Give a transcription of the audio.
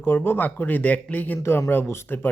করব। বাক্যটি দেখলেই কিন্তু আমরা বুঝতে পারি।